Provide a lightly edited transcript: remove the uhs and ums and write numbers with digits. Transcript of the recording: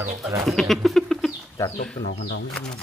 Chặt tốc cái nó hoàn toàn.